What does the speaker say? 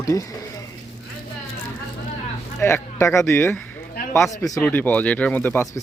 রুটি 1 টাকা দিয়ে 5 পিস রুটি পাওয়া যায়। এটার মধ্যে 5 পিস।